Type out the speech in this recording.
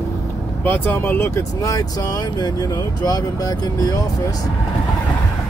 By the time I look, it's nighttime and, you know, driving back in the office.